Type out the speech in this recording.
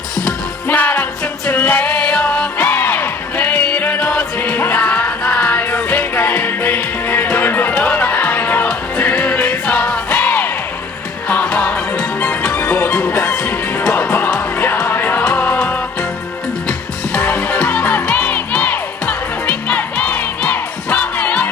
나랑 춤출래요? 내일은 오지 않아요. 빙글빙글 돌고 돌아요. 둘이서 어허, 모두 다 지워버려요.